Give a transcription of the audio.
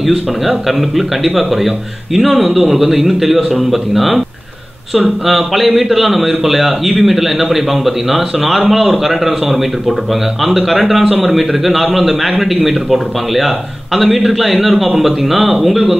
Use பண்ணுங்கள், current bill கண்டிப்பாக குறையும். இன்னொன்று வந்து உங்களுக்கு வந்து இன்னும் தெளிவாக சொல்லணும்னு பார்த்தீங்கன்னா, ஸோ பழைய மீட்டர்லாம் நம்ம இருக்கும் இல்லையா, இபி மீட்டர்லாம் என்ன பண்ணியிருப்பாங்க பார்த்தீங்கன்னா, ஸோ நார்மலாக ஒரு current transformer metre போட்டிருப்பாங்க. அந்த கரண்ட் டிரான்ஸ்ஃபார்மர் மீட்டருக்கு நார்மலாக அந்த மேக்னெட்டிக் மீட்டர் போட்டிருப்பாங்க இல்லையா, அந்த மீட்டருக்குலாம் என்ன இருக்கும் அப்படின்னு பார்த்தீங்கன்னா, உங்களுக்கு வந்து